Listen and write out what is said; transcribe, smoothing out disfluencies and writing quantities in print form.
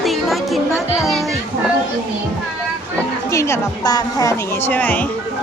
ตีน่ากินมากเลย กินกับน้ำตาลแทนอย่างนี้ใช่ไหม?